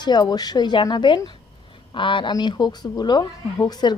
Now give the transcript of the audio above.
অবশ্যই জানাবেন। আর আমি হুকসের।